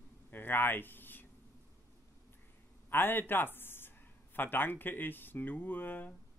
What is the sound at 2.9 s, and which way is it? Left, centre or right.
A man's voice, left.